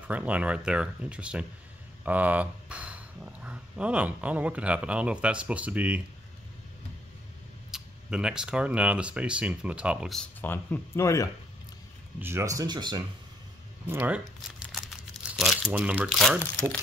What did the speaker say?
Print line right there. Interesting. I don't know. I don't know what could happen. I don't know if that's supposed to be the next card. No, the spacing from the top looks fine. No idea. Just interesting. All right. So that's one numbered card.